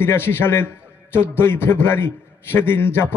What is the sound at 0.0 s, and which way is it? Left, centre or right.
A man's voice, left.